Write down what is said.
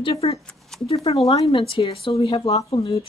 Different alignments here. So we have lawful neutral.